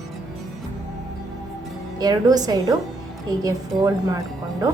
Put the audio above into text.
ಎರಡೂ ಸೈಡು ಹೀಗೆ ಫೋಲ್ಡ್ ಮಾಡಿಕೊಂಡು.